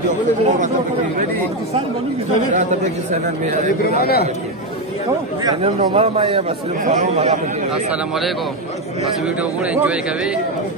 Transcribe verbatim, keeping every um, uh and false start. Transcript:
السلام علیکم. بس ویډیو ګورئ، انجوای کوئ.